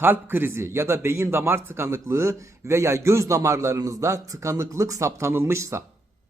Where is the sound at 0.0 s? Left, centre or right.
Right.